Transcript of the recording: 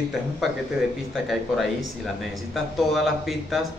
Es un paquete de pistas que hay por ahí. Si las necesitas todas las pistas,